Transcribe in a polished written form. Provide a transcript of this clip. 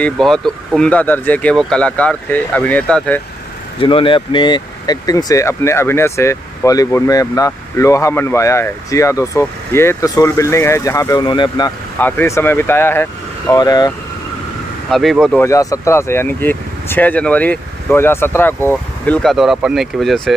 बहुत उम्दा दर्जे के वो कलाकार थे, अभिनेता थे, जिन्होंने अपनी एक्टिंग से, अपने अभिनय से बॉलीवुड में अपना लोहा मनवाया है। जी हाँ दोस्तों, ये त्रिशूल बिल्डिंग है जहाँ पे उन्होंने अपना आखिरी समय बिताया है। और अभी वो 2017 से, यानी कि 6 जनवरी 2017 को दिल का दौरा पड़ने की वजह से।